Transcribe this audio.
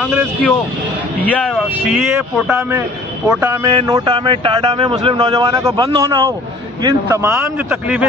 कांग्रेस की हो या सीए पोटा में, नोटा में, टाडा में मुस्लिम नौजवानों को बंद होना हो, इन तमाम जो तकलीफें।